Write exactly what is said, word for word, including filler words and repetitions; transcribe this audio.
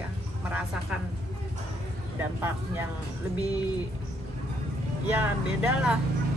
Merasakan dampak yang lebih ya beda lah.